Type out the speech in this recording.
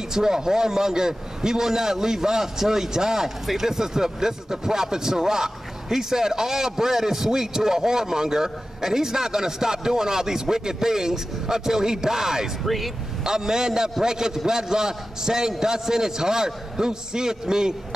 To a whoremonger, he will not leave off till he die. See, this is the prophet Sirach. He said all bread is sweet to a whoremonger, and he's not going to stop doing all these wicked things until he dies. Read. A man that breaketh wedlock, saying thus in his heart, who seeth me?